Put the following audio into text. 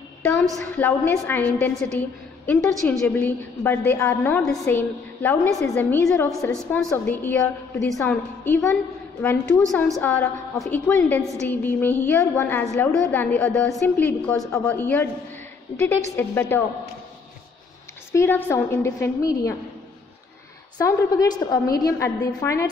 Terms loudness and intensity interchangeably, but they are not the same. Loudness is a measure of response of the ear to the sound. Even when two sounds are of equal intensity, we may hear one as louder than the other simply because our ear detects it better. Speed of sound in different media. Sound propagates through a medium at the finite